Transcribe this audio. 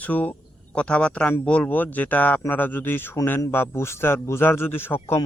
কিছু কথাবার্তা আমি বলবো, যেটা আপনারা যদি শুনেন বা বোঝার যদি সক্ষম।